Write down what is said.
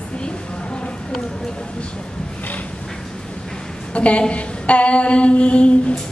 Okay. And.